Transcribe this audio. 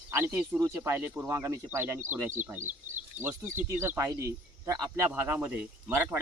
आणि ते सुरूचे पाहिले, पूर्वांगामीचे पाहिले आणि खोडव्याचे पाहिले. वस्तुस्थिती जर पाहिली तर आपल्या भागामध्ये मराठवाड्या.